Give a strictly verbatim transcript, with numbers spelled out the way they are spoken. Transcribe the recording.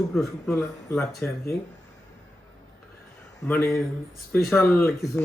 শুকনো শুকনো লাগছে আর কি, মানে স্পেশাল কিছু।